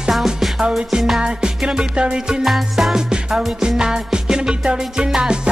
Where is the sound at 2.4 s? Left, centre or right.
Centre.